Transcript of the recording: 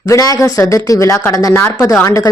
விநாயகர் சதுர்த்தி விழா கடந்த 40 ஆண்டுகள்.